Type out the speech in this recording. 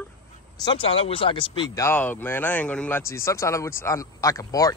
Sometimes I wish I could speak dog, man. I ain't gonna even lie to you. Sometimes I wish I could bark.